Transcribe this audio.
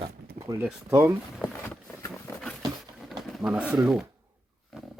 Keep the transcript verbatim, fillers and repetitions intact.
블랙스톰 마나슬로.